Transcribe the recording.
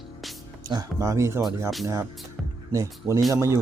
อ่ะมาพี่สวัสดีครับนะครับ นี่วันนี้เรามาอยู่